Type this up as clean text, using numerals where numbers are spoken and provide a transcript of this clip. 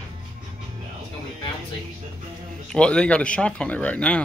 It's gonna be bouncy. Well, it ain't got a shock on it right now.